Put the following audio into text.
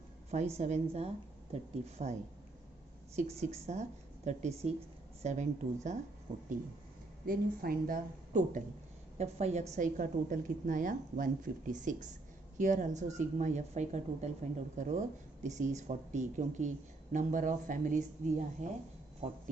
5 7 za 35, 6 6 za 36, 7 2 za 14. Then you find the total. Fi xi का total कितना आया? 156. Here also sigma fi का total find out करो. This is 40, क्योंकि number of families दिया है 40.